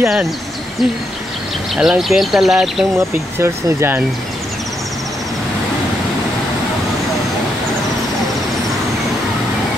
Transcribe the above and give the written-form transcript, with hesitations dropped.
Yan. Alang kwenta lahat ng mga pictures mo dyan.